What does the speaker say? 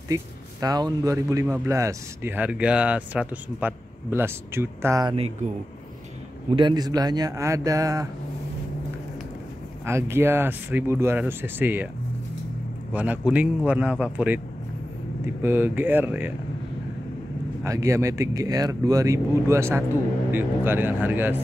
Matic tahun 2015 di harga 114 juta nego. Kemudian di sebelahnya ada Agya 1200 cc ya. Warna kuning, warna favorit, tipe GR ya. Agya Matic GR 2021 dibuka dengan harga